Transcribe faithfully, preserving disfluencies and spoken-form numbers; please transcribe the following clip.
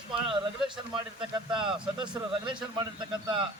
Regulation ಮಾಡಿರ್ತಕ್ಕಂಥ ಸದಸ್ಯರು regulation ಮಾಡಿರ್ತಕ್ಕಂಥ.